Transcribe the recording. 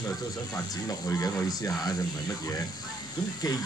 啊都想發展落去嘅，我意思嚇就唔係乜嘢。咁既然。